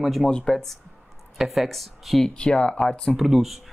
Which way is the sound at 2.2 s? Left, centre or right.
Centre.